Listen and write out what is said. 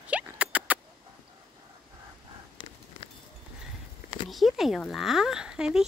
Here. And here they all are, over